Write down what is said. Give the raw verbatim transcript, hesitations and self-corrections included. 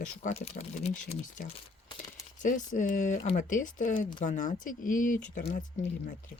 Шукати треба буде в інших місцях. Це аметист дванадцять і чотирнадцять міліметрів.